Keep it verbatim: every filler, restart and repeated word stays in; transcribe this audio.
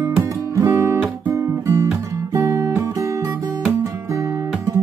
(no speech)